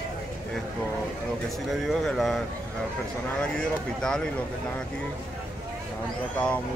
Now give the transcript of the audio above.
Lo que sí le digo es que la personal aquí del hospital y los que están aquí nos han tratado muy